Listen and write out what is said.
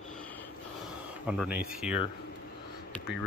Underneath here, it'd be